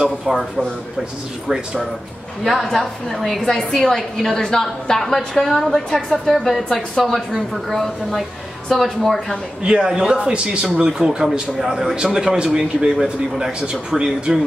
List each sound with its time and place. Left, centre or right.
0.0 s speech: centre
2.4 s a woman's voice: centre
6.3 s speech: centre
9.6 s speech: centre